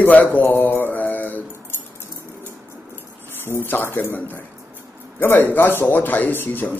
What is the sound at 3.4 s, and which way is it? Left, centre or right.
Speech, left.